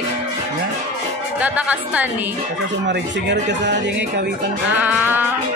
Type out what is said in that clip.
Ya. Data kasta ni. Kasi sumarigsig nga rin kasi di nga kawitan ko. Ah.